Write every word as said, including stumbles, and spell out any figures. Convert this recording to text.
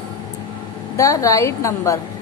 The right number.